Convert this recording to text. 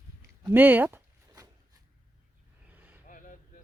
M yap.